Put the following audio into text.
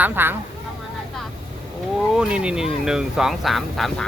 ามถัง ประมาณนั้นจ้ะ โอ้ นี่นี่นี่หนึ่งสองสามสามถัง